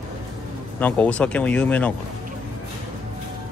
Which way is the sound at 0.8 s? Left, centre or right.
Centre.